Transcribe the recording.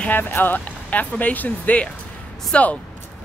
Have affirmations there. So.